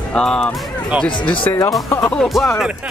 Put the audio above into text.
Just say, oh wow.